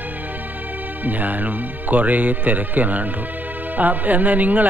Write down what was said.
ഞാനും കുറേ തിരക്കിനുണ്ടു. എന്നാ നിങ്ങൾ.